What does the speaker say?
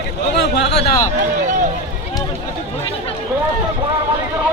ওখানে ঘোড়া।